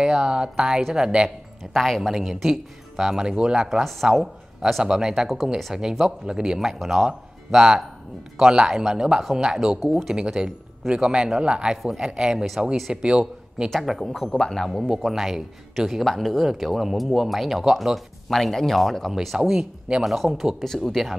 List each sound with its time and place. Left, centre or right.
0.0 s speech: right
1.7 s speech: centre
3.6 s speech: centre
4.8 s speech: centre
9.8 s speech: centre
10.1 s speech: right
13.7 s speech: centre
14.0 s speech: centre
15.0 s speech: centre